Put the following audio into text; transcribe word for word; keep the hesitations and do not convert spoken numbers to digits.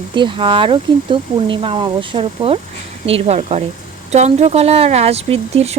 বৃদ্ধির হারও কিন্তু পূর্ণিমা অমাবস্যার উপর নির্ভর করে। চন্দ্রকলা হ্রাস বৃদ্ধির।